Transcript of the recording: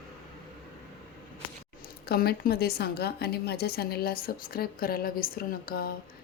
कमेंटमध्ये सांगा आणि माझ्या चॅनलला सबस्क्राईब करायला विसरू नका.